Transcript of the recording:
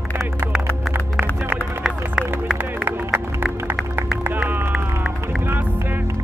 Pensiamo di aver messo su un quintetto da fuoriclasse.